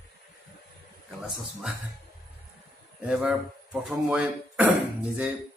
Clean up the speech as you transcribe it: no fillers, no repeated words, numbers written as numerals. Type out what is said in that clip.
কালা চশমা। এইবাৰ প্ৰথম মই নিজে।